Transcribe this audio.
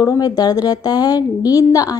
जोड़ों में दर्द रहता है, नींद न आने।